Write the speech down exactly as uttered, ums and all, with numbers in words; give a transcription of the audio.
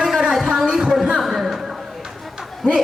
ก็ได้ทางนี้คนห้ามเดิน นี่